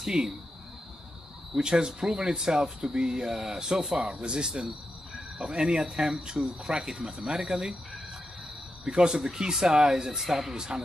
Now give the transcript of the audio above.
Scheme, which has proven itself to be so far resistant of any attempt to crack it mathematically. Because of the key size, it started with 100.